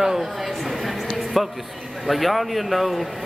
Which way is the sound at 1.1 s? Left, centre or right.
Centre.